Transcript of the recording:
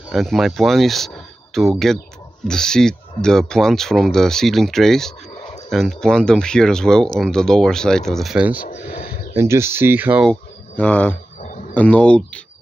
And my plan is to get the plants from the seedling trays and plant them here as well on the lower side of the fence, and just see how an old